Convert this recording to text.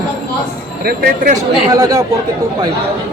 33, unang halaga, 42.5.